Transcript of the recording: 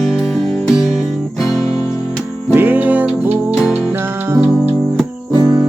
Beer bugnaw.